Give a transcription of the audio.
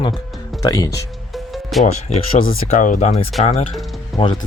Та інші. Тож, якщо зацікавив даний сканер, можете